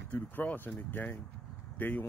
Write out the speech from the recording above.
Through the cross in the game. They